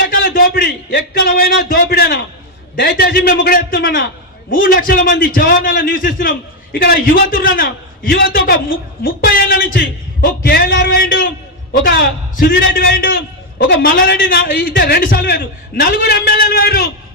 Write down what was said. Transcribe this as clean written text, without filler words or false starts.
రకాల దోపిడీ, ఎక్కడ పోయినా దోపిడేనా. దయచేసి మేము ఒకటే చెప్తున్నామన్నా, 3 లక్షల మంది జవహర్లాల్ నివసిస్తున్నాం. ఇక్కడ యువతున్నా, యువత ఒక 30 ఏళ్ళ నుంచి ఒక కేఎల్ఆర్ వేయండు, ఒక సుధీర్ రెడ్డి వేయండు, ఒక మల్లారెడ్డి ఇద్దరు 2 సార్లు వేయరు, నలుగురు ఎమ్మెల్యేలు వేయరు.